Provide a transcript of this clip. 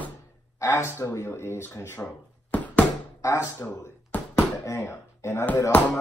I stole your edge control. I stole it. The amp. And I let all my